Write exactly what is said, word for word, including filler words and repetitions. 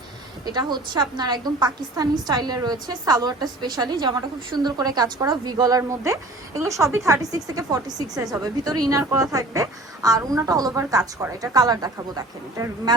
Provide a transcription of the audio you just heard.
এটা হচ্ছে আপনার একদম পাকিস্তানি স্টাইলে রয়েছে সালোয়ারটা স্পেশালি। জামাটা খুব সুন্দর করে কাজ করা ভি গলার মধ্যে। এগুলো সবই থার্টি সিক্স থেকে forty six size হবে। ভিতরে ইনার করা থাকবে আর ওনাটা অল ওভার কাজ করা। এটা কালার দেখাবো, দেখেন এটা।